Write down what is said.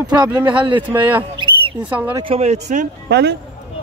Bu problemi həll etməyə insanlara kömək etsin. Bəli.